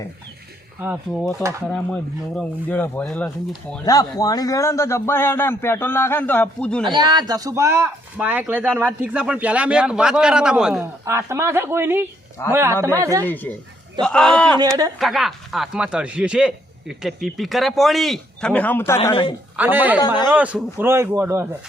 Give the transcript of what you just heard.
આ જોવો તો ખરા, મોય નવરા ઉંદેડા ભરેલા છે કે પાણી. ના, પાણી વેળે ને તો જબ્બર હેડે એમ, પેટ્રોલ નાખે ને તો હપવું જ નહીં. અલ્યા જસુભા, બાઈક લઈ જવાની વાત ઠીક છે, પણ પેલા મેં એક વાત કરા તા બોલ. આત્મા છે કોઈની? મોય આત્મા છે? બેઠેલી છે. તો પાણી પીને હેડે. કાકા, આત્મા તરસ્યો છે એટલે પીપી કરે પાણી. તમે હમતા નહીં. અને મારો છોકરો ગોડો છે.